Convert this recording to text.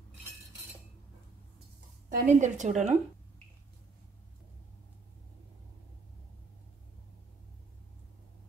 தண்ணி தெளித்து விடணும்.